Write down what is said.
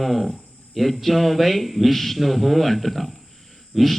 యజ్ఞో why Vishnu అంటున్నాం. విష్ణు.